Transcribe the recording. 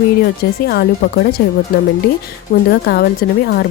Video వచ్చేసి ఆలూ పకోడా చేయబోతున్నామండి. ముందుగా కావాల్సినవి 6.